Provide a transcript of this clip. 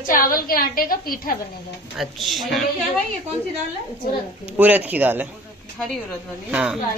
चावल के आटे का पीठा बनेगा। अच्छा, क्या है ये? कौन सी दाल है? उड़द की दाल है, हरी उड़द वाली। हाँ।